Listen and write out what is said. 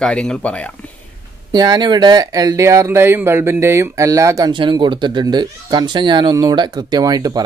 കാര്യങ്ങൾ പറയാം. ഞാനിവിടെ LDRന്റെയും ബൾബിന്റെയും എല്ലാ കണക്ഷനും കൊടുത്തിട്ടുണ്ട്. കണക്ഷൻ ഞാൻ ഒന്നുകൂടെ കൃത്യമായിട്ട് പറയാം.